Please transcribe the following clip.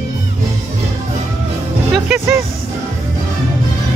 Blow kisses.